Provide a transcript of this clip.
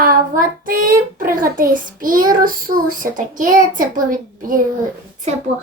Плавати, пригати з пірсу, все таке. Це по.